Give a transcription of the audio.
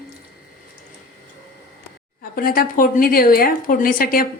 आपण आता फोडणी देऊया. फोडणीसाठी.